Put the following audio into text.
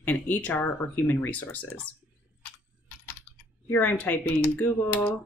and HR or human resources. Here I'm typing Google.